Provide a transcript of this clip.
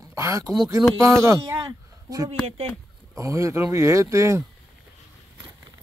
Ah, ¿cómo que no paga? Ya, puro billete. Oye, trae un billete.